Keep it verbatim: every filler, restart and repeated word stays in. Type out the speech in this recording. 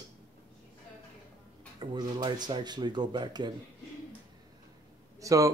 where the lights actually go back in. So.